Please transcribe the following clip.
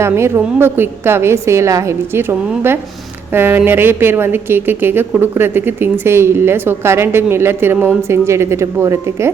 எல்லாமே ரொம்ப குயிக்காகவே சேல் ஆகிடுச்சு. ரொம்ப நிறைய பேர் வந்து கேட்க கேட்க கொடுக்குறதுக்கு திங்ஸே இல்லை. ஸோ கரண்ட்டும் இல்லை திரும்பவும் செஞ்சு எடுத்துகிட்டு போகிறதுக்கு.